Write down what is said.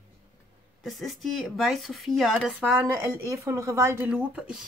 Das ist die bei Sophia. Das war eine LE von Rival de Loop. Ich